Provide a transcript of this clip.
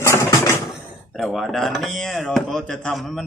แต่ว่าด้านนี้เราก็จะทำให้มัน